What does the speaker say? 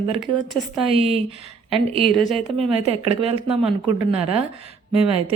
అందరికీ వచ్చేస్తాయి. అండ్ ఈరోజు అయితే మేమైతే ఎక్కడికి వెళ్తున్నాం అనుకుంటున్నారా? మేమైతే